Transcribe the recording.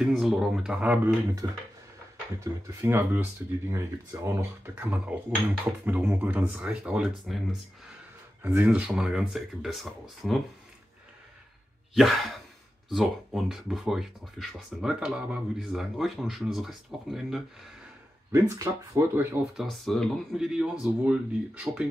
Pinsel oder mit der Haarbürste, mit der Fingerbürste. Die Dinger hier gibt es ja auch noch. Da kann man auch um den Kopf mit rumrühren. Das reicht auch letzten Endes. Dann sehen sie schon mal eine ganze Ecke besser aus. Ne? Ja, so. Und bevor ich jetzt noch viel Schwachsinn weiterlaber, würde ich sagen, euch noch ein schönes Restwochenende. Wenn es klappt, freut euch auf das London-Video, sowohl die Shopping.